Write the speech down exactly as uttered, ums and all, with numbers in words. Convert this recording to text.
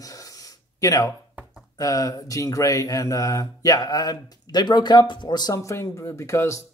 You know, uh, Jean Grey, and uh, yeah, uh, they broke up or something because.